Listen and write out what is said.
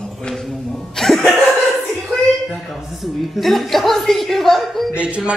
Sí, güey. Te acabas de subir, Te la acabas de llevar, güey. De hecho, el